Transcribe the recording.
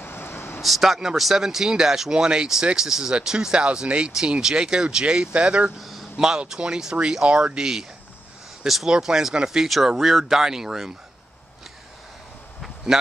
Stock number 17-186. This is a 2018 Jayco Jay Feather, model 23RD. This floor plan is going to feature a rear dining room. Now